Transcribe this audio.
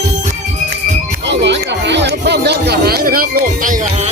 เบาหวานก็หายนะครับความดันก็หายนะครับโรคไตก็หา